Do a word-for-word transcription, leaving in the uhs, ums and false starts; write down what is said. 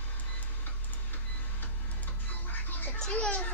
The two